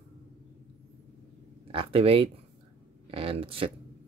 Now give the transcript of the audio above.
Activate, and that's it.